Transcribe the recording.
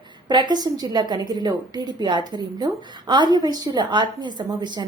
ప్రకాశం జిల్లా కనిగిరిలో టీడీపీ ఆధ్వర్యంలో ఆర్యవైశ్యుల ఆత్మీయ సమావేశాన్ని.